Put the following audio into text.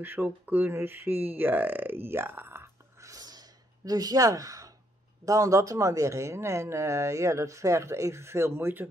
Zo kunnen zien, ja. Dus ja, dan dat er maar weer in. En ja, dat vergt even veel moeite.